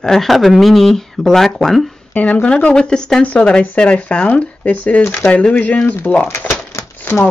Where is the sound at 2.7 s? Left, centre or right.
Centre; by 5.9 s left.